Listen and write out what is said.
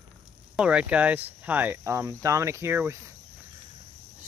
Alright guys, hi, Dominic here with